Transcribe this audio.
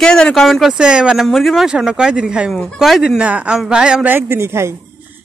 কে জানি কমেন্ট করছে মানে মুরগির মাংস আমরা কয়দিন খাইমু, কয়দিন না ভাই, আমরা একদিনই খাই।